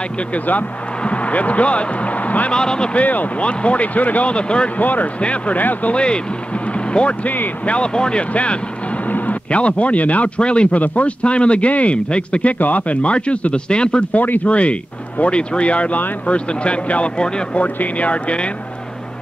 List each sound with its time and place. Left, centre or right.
0.3 s speech: left
2.5 s speech: left
2.9 s a man's voice: left
4.3 s speech: left
4.7 s a man's voice: left
5.6 s speech: left
5.9 s speech: left
6.7 s vehicle: left
7.6 s a man's voice: left
12.5 s a man's voice: left
14.1 s speech: left
14.5 s a man's voice: left